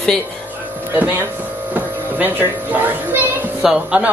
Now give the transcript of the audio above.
Fit Advance Adventure. Sorry. So I know.